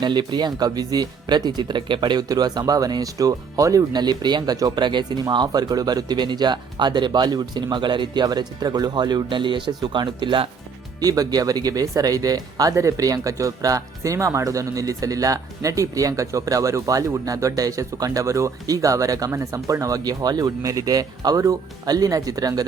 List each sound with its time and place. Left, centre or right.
0.0 s speech: right
2.2 s speech: right
3.9 s speech: right
5.5 s speech: right
11.0 s speech: right